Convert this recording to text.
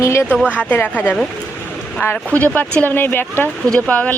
নিলে তবু হাতে রাখা যাবে। আর খুঁজে পাচ্ছিলাম না এই ব্যাগটা, খুঁজে পাওয়া গেল।